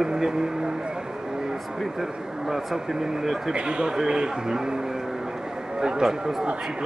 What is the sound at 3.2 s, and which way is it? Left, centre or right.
Speech, centre.